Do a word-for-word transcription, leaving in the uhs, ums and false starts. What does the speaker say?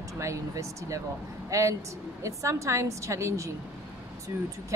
To my university level. And it's sometimes challenging to, to.